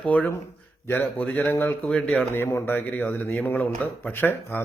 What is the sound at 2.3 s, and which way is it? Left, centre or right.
Speech, left.